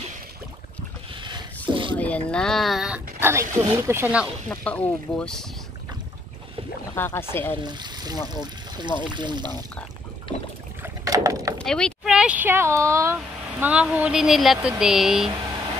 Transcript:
So, ayan na. Aray ko, hindi ko siya napaubos. Baka kasi ano, tumaob yung bangka. Ay, wait, fresh siya, oh. Mga huli nila today.